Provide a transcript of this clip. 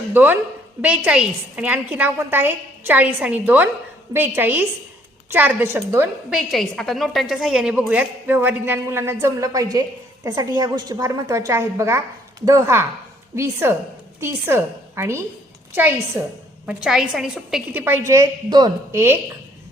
2 42. आणि आणखी नाव कोणतं आहे? 40 आणि 2 42, 4.2 42. आता नोटांच्या साह्याने बघूयात. व्यवहारिक ज्ञान मुलांना जमलं पाहिजे, त्यासाठी ह्या गोष्टी फार महत्त्वाच्या आहेत. बघा, 10, 20, 30 आणि 40. मग 40 आणि सुट्टे किती पाहिजे? 2, 1.